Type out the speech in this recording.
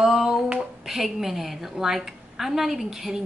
So pigmented, like I'm not even kidding.